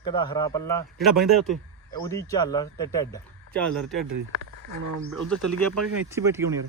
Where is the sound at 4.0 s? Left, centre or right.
Right.